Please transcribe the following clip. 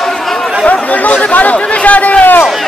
뜯으셔야 돼요.